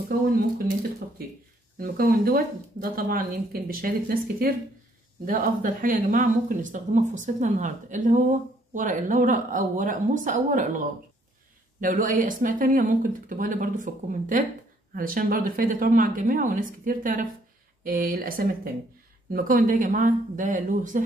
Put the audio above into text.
مكون ممكن ان انت تحطيه. المكون دوت ده طبعا يمكن بشهادة ناس كتير، ده أفضل حاجة يا جماعة ممكن نستخدمها في وصفتنا النهارده، اللي هو ورق اللورة أو ورق موسى أو ورق الغار. لو له اي أسماء تانية ممكن تكتبوها لي برده في الكومنتات، علشان برده الفايدة تعم على الجميع وناس كتير تعرف الاسامي التانية. المكون ده يا جماعة ده له سحر.